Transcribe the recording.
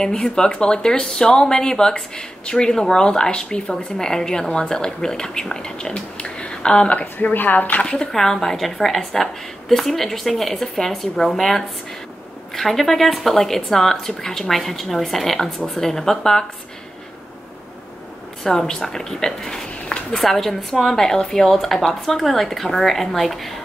In these books, but like there's so many books to read in the world. I should be focusing my energy on the ones that like really capture my attention. Okay, so here we have Capture the Crown by Jennifer Estep. This seems interesting. It is a fantasy romance, kind of, I guess, but like it's not super catching my attention. I was sent it unsolicited in a book box, so I'm just not gonna keep it. The Savage and the Swan by Ella Fields. I bought this one because I like the cover, and like